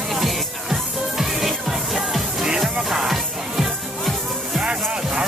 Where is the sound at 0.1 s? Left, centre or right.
Centre.